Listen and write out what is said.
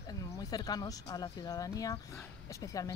Muy cercanos a la ciudadanía, especialmente.